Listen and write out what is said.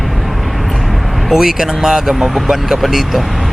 Uwi ka ng maaga, mababan ka pa dito.